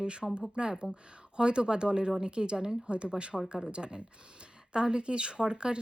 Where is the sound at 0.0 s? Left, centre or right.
Right.